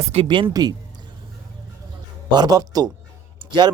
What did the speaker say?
আজকে বিএনপি ভারপ্রাপ্ত।